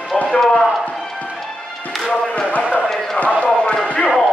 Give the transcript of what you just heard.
目標は普通のチーム、牧田選手の8本を超える9本。